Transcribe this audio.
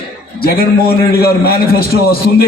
జగన్మోహన్ రెడ్డి గారు మేనిఫెస్టో వస్తుంది.